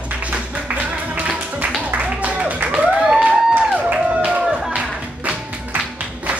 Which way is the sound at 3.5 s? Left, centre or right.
Right.